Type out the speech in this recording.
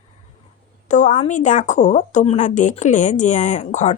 তো আমি দেখো, তোমরা দেখলে যে ঘর।